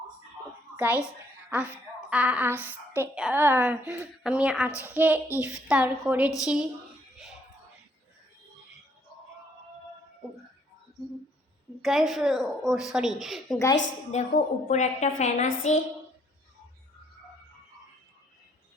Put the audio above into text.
Guys, আসতে আমি আজকে ইফতার করেছি। গাইস, ও সরি গাইস, দেখো উপরে একটা ফ্যান আছে।